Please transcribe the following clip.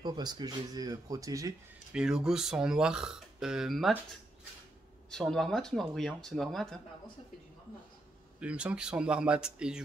Pas parce que je les ai protégés. Mais les logos sont en noir mat. Ils sont en noir mat ou noir brillant? C'est noir mat, hein? Bah, moi, ça fait du noir mat. Il me semble qu'ils sont en noir mat. Et du